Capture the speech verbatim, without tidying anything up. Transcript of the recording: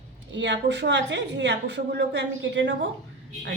এই আকর্ষ আছে, সেই আকর্ষগুলোকে আমি কেটে নেবো। আর